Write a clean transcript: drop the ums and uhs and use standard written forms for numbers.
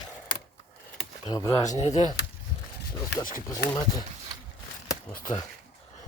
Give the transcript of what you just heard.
Преображення йде. Листочки познімати. Ось так.